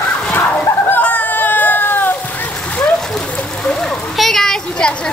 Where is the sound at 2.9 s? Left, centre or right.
Centre.